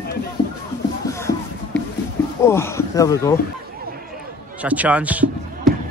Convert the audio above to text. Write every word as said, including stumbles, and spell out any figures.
Oh, there we go. It's a chance.